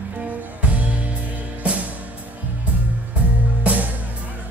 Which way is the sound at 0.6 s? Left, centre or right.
Right.